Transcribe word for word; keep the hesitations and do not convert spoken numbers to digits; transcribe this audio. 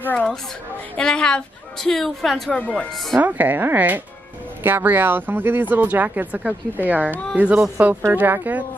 Girls, and I have two friends who are boys. Okay, all right. Gabrielle, come look at these little jackets. Look how cute they are. Oh, these little faux fur jackets.